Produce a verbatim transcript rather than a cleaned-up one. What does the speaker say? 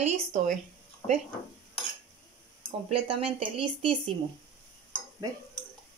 Listo, ve, ve. Completamente listísimo. Ve.